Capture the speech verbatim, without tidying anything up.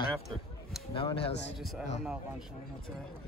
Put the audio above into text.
After. No one has. I just, I don't know if I'm trying to.